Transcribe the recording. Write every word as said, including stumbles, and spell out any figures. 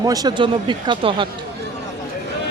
মহিষের জন্য বিখ্যাত হাট।